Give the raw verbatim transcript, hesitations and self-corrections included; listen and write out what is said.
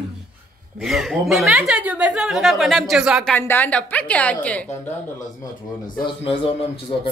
Una kuomba Nimeacha juu umesema nataka kwenda mchezo wa kandanda peke yake. Kandanda lazima tuone. Sasa tunaweza ona mchezo wa.